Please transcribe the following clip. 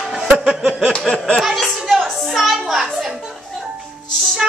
I just didn't know sidewalks and